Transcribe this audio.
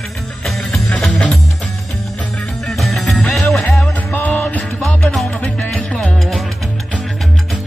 Well, we're having a ball, just a bopping on the big dance floor.